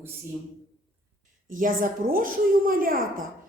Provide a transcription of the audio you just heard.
Усім. Я запрошую малята.